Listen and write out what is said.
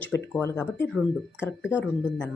పెట్టుకోవాలి కాబట్టి 2 కరెక్ట్గా 2 ఉందన్నమాట.